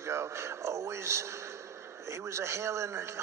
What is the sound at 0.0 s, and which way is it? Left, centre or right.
A man's voice, right.